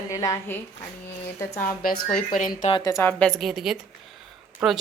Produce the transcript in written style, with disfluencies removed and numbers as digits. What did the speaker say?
चाललेला आहे आणि त्याचा अभ्यास होईपर्यंत त्याचा अभ्यास घेत घेत. प्रोजेक्ट.